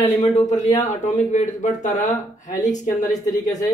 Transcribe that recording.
Element ऊपर लिया, atomic weight बढ़ता रहा हेलिक्स के अंदर इस तरीके से।